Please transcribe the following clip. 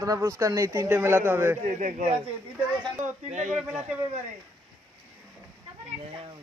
পুরস্কার নেই, তিনটে মেলাতে হবে। তিনটে করে মেলাতে হবে এবারে।